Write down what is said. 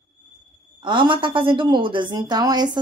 Ama tá fazendo mudas, então